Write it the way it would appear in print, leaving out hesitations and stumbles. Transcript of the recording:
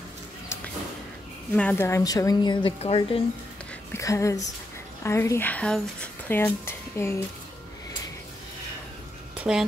Mad that I'm showing you the garden because I already have plant a plant.